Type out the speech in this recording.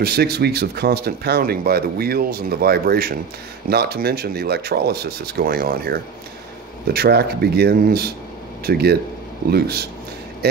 6 weeks of constant pounding by the wheels and the vibration, not to mention the electrolysis that's going on here, the track begins to get loose.